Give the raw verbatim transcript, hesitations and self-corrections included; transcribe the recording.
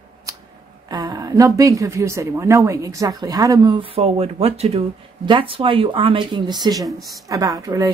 Uh, not being confused anymore, knowing exactly how to move forward, what to do. That's why you are making decisions about relationships.